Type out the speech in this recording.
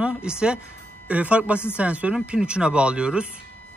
ise fark basınç sensörünün pin 3'üne bağlıyoruz.